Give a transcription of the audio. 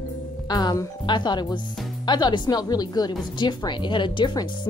I thought it smelled really good. It was different. It had a different smell.